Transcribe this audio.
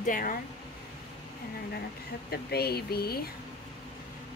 Down, and I'm going to put the baby.